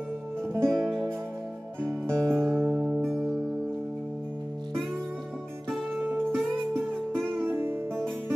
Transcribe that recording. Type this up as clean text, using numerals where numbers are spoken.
(no speech)